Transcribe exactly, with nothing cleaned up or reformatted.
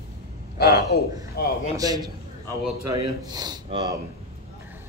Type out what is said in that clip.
Uh, oh, uh, one thing I will tell you, um,